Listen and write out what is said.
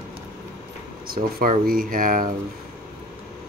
So far we have